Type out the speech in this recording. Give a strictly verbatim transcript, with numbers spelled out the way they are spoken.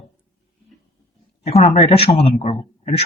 এখন আমরা এটা সমাধান করব। এটা।